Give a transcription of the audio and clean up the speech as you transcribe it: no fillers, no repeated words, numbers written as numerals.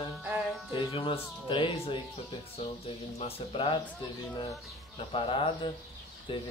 É, Teve umas três aí que foi percussão. Teve no Márcia Prates, teve na Parada, teve.